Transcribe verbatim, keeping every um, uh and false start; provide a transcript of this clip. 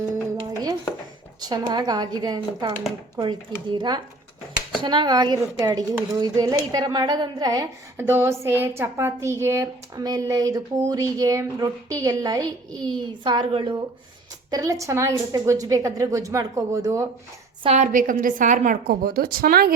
ಆಗಿ ಚೆನ್ನಾಗಾಗಿದೆ ಅಂತ ಅಂದ್ಕೊಳ್ತಿದ್ದೀರಾ. ಚೆನ್ನಾಗಾಗಿರುತ್ತೆ ಅಡುಗೆ ಇದು. ಇದು ಎಲ್ಲ ಈ ಥರ ಮಾಡೋದಂದರೆ ದೋಸೆ, ಚಪಾತಿಗೆ, ಆಮೇಲೆ ಇದು ಪೂರಿಗೆ, ರೊಟ್ಟಿಗೆಲ್ಲ ಈ- ಈ ಸಾರುಗಳು ಈ ಥರ ಎಲ್ಲ ಚೆನ್ನಾಗಿರುತ್ತೆ. ಗೊಜ್ಜು ಬೇಕಾದರೆ ಗೊಜ್ಜು ಮಾಡ್ಕೋಬೋದು, ಸಾರು ಬೇಕಂದರೆ ಸಾರು ಮಾಡ್ಕೋಬೋದು, ಚೆನ್ನಾಗಿ.